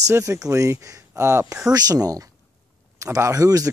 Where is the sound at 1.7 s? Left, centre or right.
Right.